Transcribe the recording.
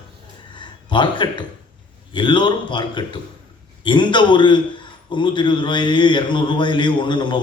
பார்க்கட்டும், எல்லோரும் பார்க்கட்டும். இந்த ஒரு 120 ரூபாயிலேயோ 200 ரூபாயிலேயோ ஒன்று நம்ம.